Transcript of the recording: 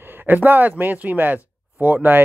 It's not as mainstream as Fortnite.